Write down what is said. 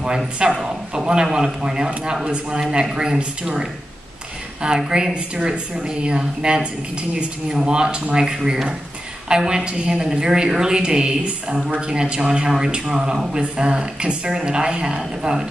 Point several, but one I want to point out, and that was when I met Graham Stewart. Graham Stewart certainly meant and continues to mean a lot to my career. I went to him in the very early days of working at John Howard Toronto with a concern that I had about